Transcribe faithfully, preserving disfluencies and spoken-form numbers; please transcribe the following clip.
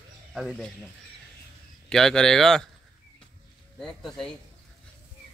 अभी देखना। क्या करेगा? देख तो सही।